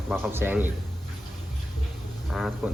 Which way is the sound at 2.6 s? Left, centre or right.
Centre.